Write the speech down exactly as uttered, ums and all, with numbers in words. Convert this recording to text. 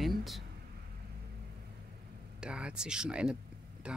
Da hat sich schon eine, da